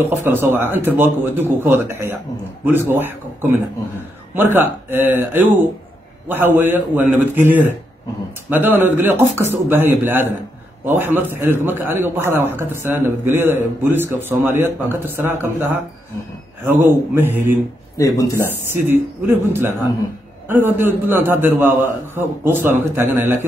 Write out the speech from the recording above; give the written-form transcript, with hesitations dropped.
Qof kale soo waca, Interpolka oo adduunka uu ka wada dhexeeya, booliiska waa wax common ah. Marka ayagu waxa weeye waa nabadgelyada, maadaama nabadgelyada qof kasta u baahan yahay bini aadana, waa waxa marka xiriirka. Marka aniga baxdan waxaan ka tirsanaa nabadgelyada ee booliiska Soomaaliyeed baan ka tirsanaa, ka mid ahaa. Xogow ma helin. Ee Puntland. Sidii weliba Puntland ha. Aniga hadii Puntland hadeer waaba quus baan ka taaganahay, laakiin.